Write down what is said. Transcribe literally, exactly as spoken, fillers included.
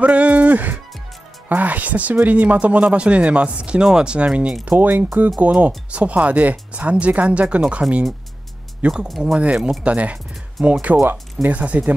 ブルー。あー、久しぶりにまともな場所で寝ます。昨日はちなみに桃園空港のソファーでさんじかん弱の仮眠。よくここまで持ったね。もう今日は寝させて。